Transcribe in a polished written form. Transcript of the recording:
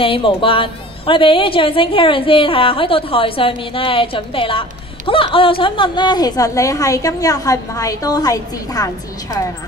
你無關。我哋俾啲掌聲 Karen 先，係啊，可以到台上面咧準備啦。好啦，我又想問咧，其實你係今日係唔係都係自彈自唱啊？